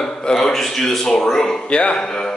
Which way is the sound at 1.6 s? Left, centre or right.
Left.